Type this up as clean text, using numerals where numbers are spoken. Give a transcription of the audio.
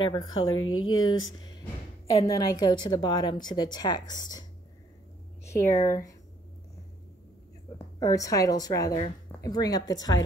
Whatever color you use. And then I go to the bottom to the text here, or titles rather, and bring up the title.